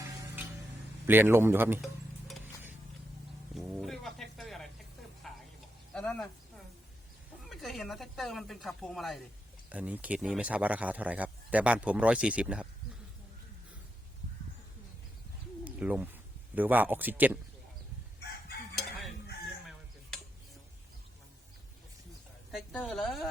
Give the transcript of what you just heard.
เปลี่ยนลมอยู่ครับนี่ โอ้ เรียกว่าแท็กเตอร์อะไรแท็กเตอร์ผาอย่างงี้บอก อันนั้นนะผมไม่เคยเห็นนะแท็กเตอร์มันเป็นขับพวงมาลัยดิ อันนี้เขตนี้ไม่ทราบว่าราคาเท่าไหร่ครับ แต่บ้านผม140นะครับ ลมหรือว่าออกซิเจน ไม่เลี้ยงแมวไม่เป็น แท็กเตอร์เหรอ